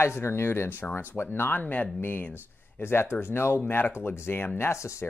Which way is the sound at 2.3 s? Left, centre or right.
Left.